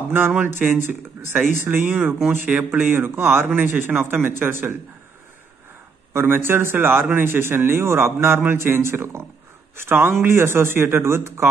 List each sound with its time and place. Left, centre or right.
0.6 s a man's voice: right
2.2 s speech: right
2.9 s a man's voice: right
6.1 s a man's voice: right